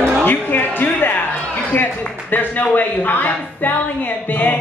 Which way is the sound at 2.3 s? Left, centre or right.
Left.